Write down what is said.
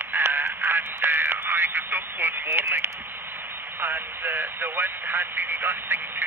And I got up one morning and the wind had been gusting to